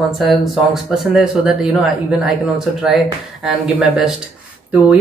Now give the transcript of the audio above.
कौन सा सॉन्ग्स पसंद है, so that even I can also try and give my best. तो।